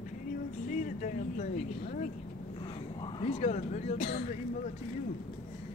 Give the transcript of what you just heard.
Can't even see the damn thing, man. He's got a video, tell him to email it to you.